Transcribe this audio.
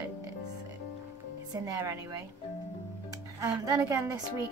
It's in there anyway. Then again this week